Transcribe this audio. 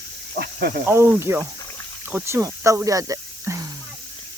어우, 귀여워. 거침없다, 우리 아들.